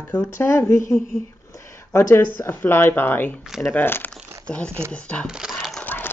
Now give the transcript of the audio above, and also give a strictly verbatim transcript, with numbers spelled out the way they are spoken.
Michael Terry. I'll do a, a flyby in a bit. So let's get this stuff out of the way.